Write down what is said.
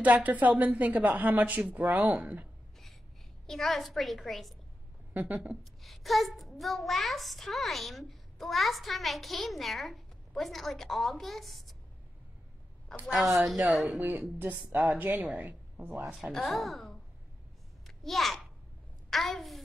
Dr. Feldman think about how much you've grown? He thought it was pretty crazy. Because the last time I came there, wasn't it like August of last year? No, we just January was the last time you saw him. Oh. Yeah. I've